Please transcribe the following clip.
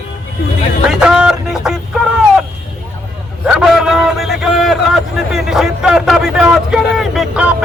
বিচার নিশ্চিতকরণ এবং আওয়ামী লীগের রাজনীতি নিষিদ্ধের দাবিতে আজকের এই বিক্ষোভ।